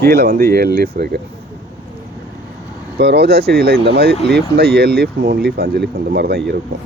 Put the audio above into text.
கீழே வந்து 7 லீஃப் இருக்குது. இப்போ ரோஜா செடியில் இந்த மாதிரி லீஃப்னால் 7 leaf, 3 leaf, 5 leaf அந்த மாதிரி தான் இருக்கும்.